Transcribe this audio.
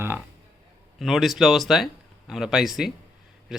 No display অবস্থায় আমরা পাইছি। এটা।